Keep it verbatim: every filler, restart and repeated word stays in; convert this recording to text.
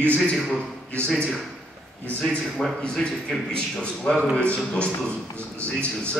Из этих вот, из этих, из этих, из этих кирпичиков складывается то, что зритель в зале.